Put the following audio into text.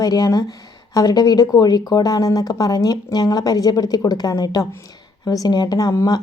വരികയാണ്, അവരുടെ വീട് കോഴിക്കോടാണെന്നൊക്കെ പറഞ്ഞ് ഞങ്ങളെ പരിചയപ്പെടുത്തി കൊടുക്കുകയാണ് കേട്ടോ. അപ്പോൾ സിനുവേട്ടൻ അമ്മ